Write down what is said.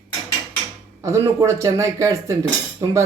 ಅದನ್ನು ಕೂಡ ಚೆನ್ನಾಗಿ ಕಾಯಿಸ್ತೀನಿ ರೀ ತುಂಬ.